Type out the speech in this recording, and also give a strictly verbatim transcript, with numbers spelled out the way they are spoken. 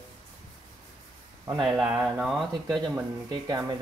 Con này là nó thiết kế cho mình cái camera.